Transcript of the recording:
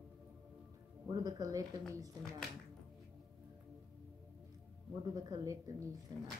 What do the collective needs to know? What do the collective needs to know?